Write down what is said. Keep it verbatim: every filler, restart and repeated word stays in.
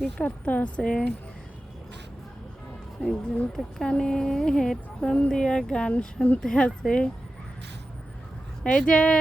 কি করতে আছে? একজন তো কানে হেডফোন দিয়ে গান শুনতে আছে। এই যে।